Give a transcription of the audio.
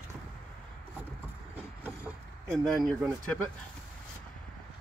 And then you're going to tip it.